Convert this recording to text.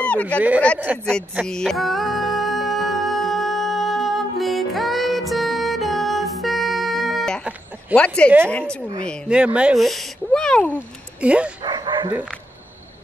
Ndikuratidze dhiya. Complicated affair. What a gentleman. Nemaiwe. Wow. Yeah.